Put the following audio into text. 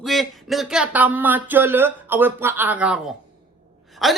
ဂ့ၤ နကကဲတၢ်မၤစၢၤလၢအဝဲပှၤအါဂၤအဂီၢ်. အန့